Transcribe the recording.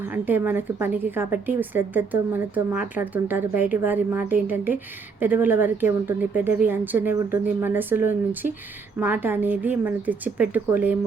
అంటే మనకు పనికి కాబట్టి శ్రద్ధతో మనతో మాట్లాడుతుంటారు. బయటి వారి మాట ఏంటంటే పెదవుల వరకే ఉంటుంది, పెదవి అంచునే ఉంటుంది. మనసులో నుంచి మాట అనేది మనం తెచ్చిపెట్టుకోలేము.